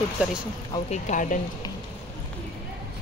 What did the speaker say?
Shoot કરીશું. આવું કંઈક ગાર્ડન.